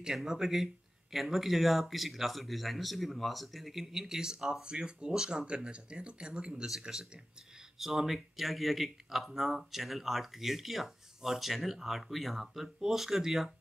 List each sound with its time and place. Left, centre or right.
0.0 s speech: centre